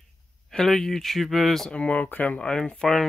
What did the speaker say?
Hello YouTubers and welcome. I am finally